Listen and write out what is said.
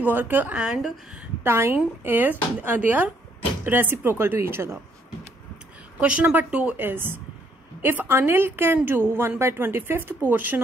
Work and time is, they are reciprocal to each other. Question number 2 is, if Anil can do 1 by 25th portion